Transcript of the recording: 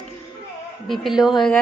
BP লো হয়ে গেছে।